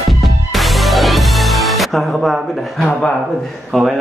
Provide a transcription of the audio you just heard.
Nakakapagod ah. Nakakapagod. Okay.